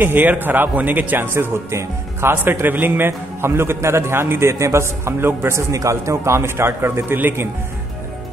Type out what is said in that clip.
Hair खराब होने के चांसेस होते हैं। खासकर ट्रेवलिंग में हम लोग इतना ज़्यादा ध्यान नहीं देते हैं, बस हम लोग ब्रशेस निकालते हैं और काम स्टार्ट कर देते हैं। लेकिन